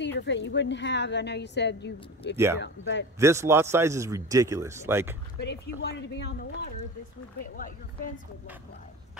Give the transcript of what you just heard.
Cedar fence. You wouldn't have, I know you said you, if you don't, but this lot size is ridiculous. Like, but if you wanted to be on the water, this would be what your fence would look like.